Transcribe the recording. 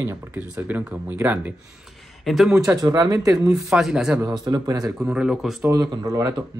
Porque si ustedes vieron quedó muy grande. Entonces, muchachos, realmente es muy fácil hacerlo. O sea, ustedes lo pueden hacer con un reloj costoso, con un reloj barato.